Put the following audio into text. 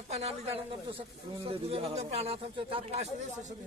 प्राणार्थम।